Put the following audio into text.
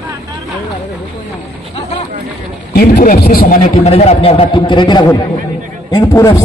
Indpur FC সম্মানীয় team manager, আপনি আপনার টিমকে রেডি রাখুন। ইন্দপুর এফসি।